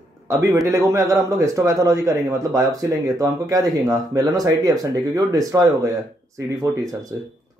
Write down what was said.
अभी विटिलिगो में अगर हम लोग हिस्टोपैथोलॉजी करेंगे, मतलब बायोप्सी लेंगे, तो हमको क्या दिखेगा, मेलानोसाइट ही एब्सेंट है क्योंकि वो डिस्ट्रॉय हो गया है CD4 T cell से।